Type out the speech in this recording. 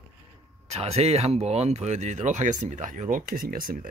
자세히 한번 보여드리도록 하겠습니다. 이렇게 생겼습니다.